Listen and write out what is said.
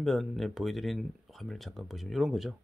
면에 보여드린 화면을 잠깐 보시면 이런 거죠.